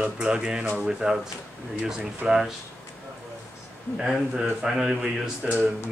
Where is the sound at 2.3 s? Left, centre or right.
Centre.